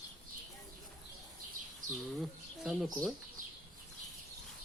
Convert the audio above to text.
Sen de koy.